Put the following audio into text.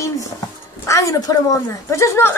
I'm going to put them on there. But just not.